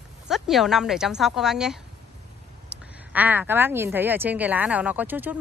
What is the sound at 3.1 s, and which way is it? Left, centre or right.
A woman's voice, centre.